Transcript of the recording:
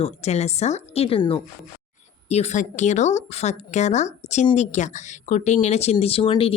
ജലസ ഇരുന്നു. യുഫക്കിറു ഫക്കറ ചിന്തിക്കുക. കുട്ടി ഇങ്ങനെ ചിന്തിച്ചുകൊണ്ടിരിക്കുക.